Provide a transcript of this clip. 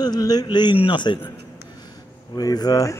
Absolutely nothing. We've